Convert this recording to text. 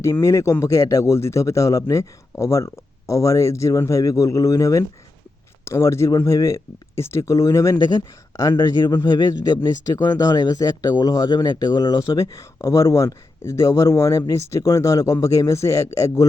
Team মিলে কমপক্ষে একটা গোল দিতে হবে, তাহলে আপনি ওভারে 0.5-এ গোল করলে উইন হবেন, ওভার 0.5-এ স্টেক করলে উইন হবেন। দেখেন আন্ডার 0.5-এ যদি আপনি স্টেক করেন তাহলে এই ম্যাচে একটা গোল হওয়া যাবে না, একটা গোলে লস হবে। ওভার 1, যদি ওভার 1-এ আপনি স্টেক করেন তাহলে কমপক্ষে এই ম্যাচে এক গোল।